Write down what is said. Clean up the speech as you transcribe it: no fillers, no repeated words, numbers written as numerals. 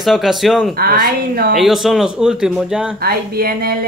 Esta ocasión, pues, Ay, no. Ellos son los últimos ya. Ahí viene el